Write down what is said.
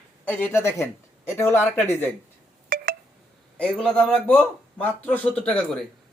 এই যে এটা দেখেন, এটা হলো আরেকটা ডিজাইন। এগুলো দাম রাখবো মাত্র 70 টাকা করে।